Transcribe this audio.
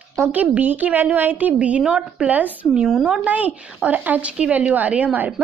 Okay, B की value आई थी B naught plus mu naught I और एच की वैल्यू आ रही है हमारे पास।